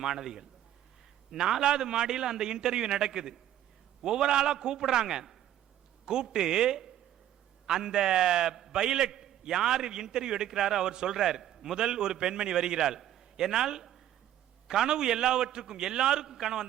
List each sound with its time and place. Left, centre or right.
0.0 s a man's voice: centre
13.0 s a sound: centre
13.3 s a man's voice: centre